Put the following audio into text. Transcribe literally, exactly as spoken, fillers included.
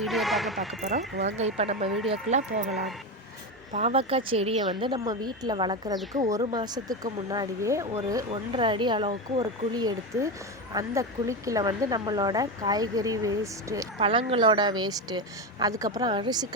Video தாங்க பார்க்க போகிறோம். வாங்க இப்போ நம்ம வீடியோக்குள்ளே போகலாம். பாவக்காய் செடியை வந்து நம்ம வீட்டில் வளர்க்குறதுக்கு ஒரு மாதத்துக்கு முன்னாடியே ஒரு ஒன்றரை அடி அளவுக்கு ஒரு குழி எடுத்து அந்த குழிக்குள்ள வந்து நம்மளோட காய்கறி வேஸ்ட்டு, பழங்களோட வேஸ்ட்டு, அதுக்கப்புறம் அரிசி.